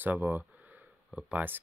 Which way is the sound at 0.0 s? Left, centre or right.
Right.